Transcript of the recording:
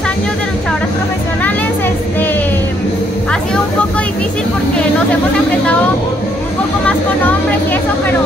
Años de luchadoras profesionales, ha sido un poco difícil porque nos hemos enfrentado un poco más con hombres y eso, pero